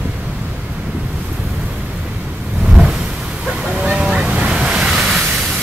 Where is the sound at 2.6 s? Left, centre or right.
Centre.